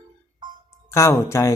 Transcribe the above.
เข้าใจ